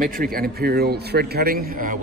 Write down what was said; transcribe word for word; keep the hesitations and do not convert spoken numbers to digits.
Metric and imperial thread cutting. Uh,